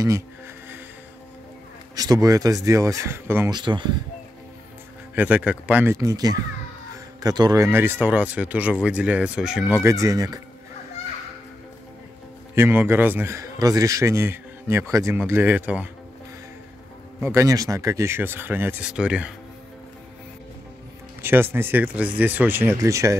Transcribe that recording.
Чтобы это сделать, потому что это как памятники, которые на реставрацию тоже выделяется очень много денег. И много разных разрешений необходимо для этого. Ну, конечно, как еще сохранять историю? Частный сектор здесь очень отличается.